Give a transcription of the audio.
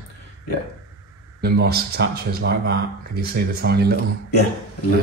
Yeah. The moss attaches like that. Can you see the tiny little? Yeah.